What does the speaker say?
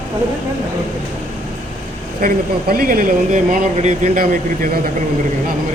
பல பேர் மேலே நடவடிக்கை எடுப்போம். சார், இந்த பள்ளிகளில் வந்து மாணவர்களிடையே தீண்டாமை குறித்து ஏதாவது தகவல் வந்திருக்குங்களா? அந்த மாதிரி.